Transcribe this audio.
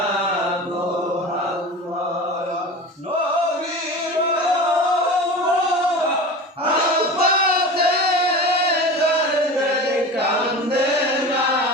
মোহাম্মদ। নবীর কান্দে।